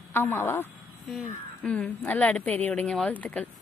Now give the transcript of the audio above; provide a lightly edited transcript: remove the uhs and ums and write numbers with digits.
ஆமாவா? ம். நல்லா அடுப்பு எரிய விடுங்க. வாழ்த்துக்கள்.